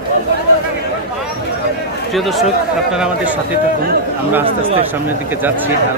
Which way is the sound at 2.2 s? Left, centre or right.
Centre.